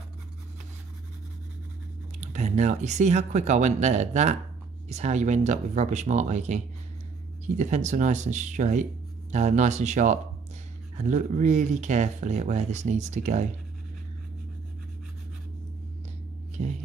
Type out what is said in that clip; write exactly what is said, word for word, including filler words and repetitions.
Pen. Now, you see how quick I went there? That is how you end up with rubbish mark making. Keep the pencil nice and straight, uh, nice and sharp, and look really carefully at where this needs to go. Okay.